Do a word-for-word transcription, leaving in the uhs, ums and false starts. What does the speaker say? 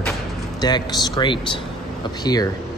Deck scraped up here.